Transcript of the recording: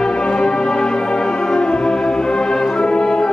(no speech)